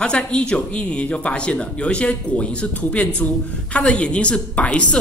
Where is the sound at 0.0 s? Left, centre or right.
Centre.